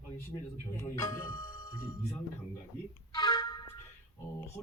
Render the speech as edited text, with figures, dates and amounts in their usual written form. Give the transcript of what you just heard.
압박이 심해져서 변성이 오면 저렇게 이상 감각이 허리.